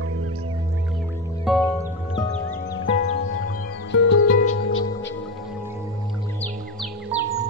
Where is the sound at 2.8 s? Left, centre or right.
Left.